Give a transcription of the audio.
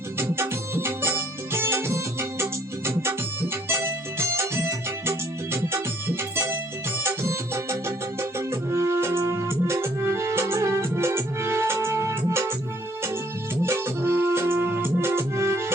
(no speech)